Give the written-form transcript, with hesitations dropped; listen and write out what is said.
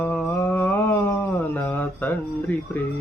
నా తండ్రి ప్రేమ.